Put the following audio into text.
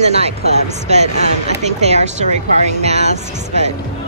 The nightclubs, but I think they are still requiring masks, but.